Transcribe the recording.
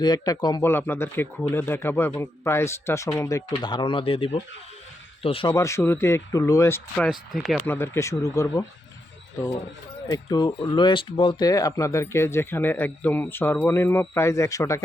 দুই একটা কম্বল আপনাদেরকে খুলে দেখাবো এবং প্রাইসটা সম্বন্ধে একটু ধারণা দিয়ে দিব। তো সবার শুরুতে একটু লোয়েস্ট প্রাইস থেকে আপনাদেরকে শুরু করব। তো একটু লোয়েস্ট বলতে আপনাদেরকে যেখানে একদম সর্বনিম্ন প্রাইস 100 টাকা।